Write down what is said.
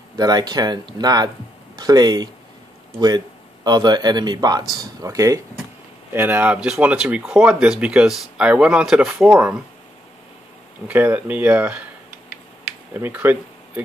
That I cannot play with other enemy bots, okay? And I just wanted to record this because I went onto the forum. Okay, let me quit the